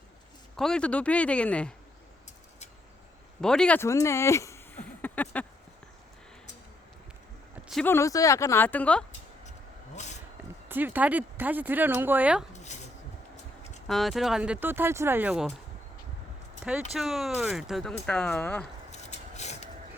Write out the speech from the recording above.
거길 또 높여야 되겠네. 머리가 좋네. 집어넣었어요? 아까 나왔던 거? 다리 다시 들여놓은 거예요? 어, 들어갔는데 또 탈출하려고. 탈출 도동따.